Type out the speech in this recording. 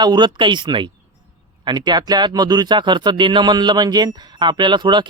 उरत काहीच नाही. आणि त्यातल्या त्यात मजुरीचा खर्च देणं म्हणलं म्हणजे आपल्याला थोडा.